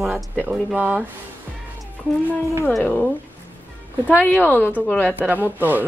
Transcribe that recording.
もらっております。こんな色だよ。これ太陽のところやったらもっと。